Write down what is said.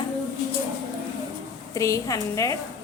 300.